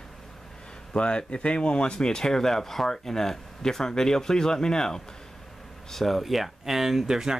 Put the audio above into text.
But if anyone wants me to tear that apart in a different video, please let me know. So yeah, and there's not